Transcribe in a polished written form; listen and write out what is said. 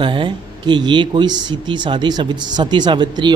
है कि ये कोई सती सावित्री।